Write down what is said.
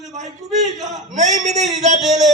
बायको बी आहे का? नाही, मी नाही दिला.